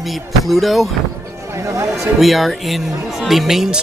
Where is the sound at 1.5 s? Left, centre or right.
Right.